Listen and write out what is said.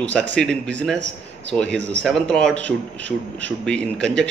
To succeed in business, so his seventh lord should be in conjunction.